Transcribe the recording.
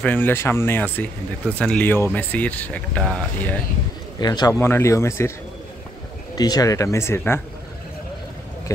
ফ্যামিলির সামনে আছি, দেখতেছেন লিও মেসির একটা ইয়ে, এখানে সব মনে হয় লিও মেসির টি শার্ট, এটা মেসির না?